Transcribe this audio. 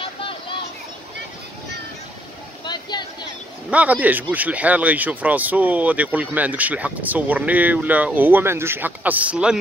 ما غادي يعجبوش الحال، غيشوف راسو غادي يقول لك ما عندكش الحق تصورني، ولا وهو ما عندوش الحق أصلا.